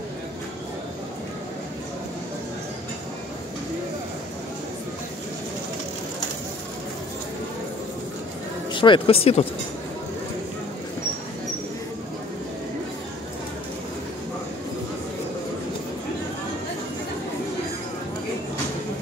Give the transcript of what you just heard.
Швидкості тут.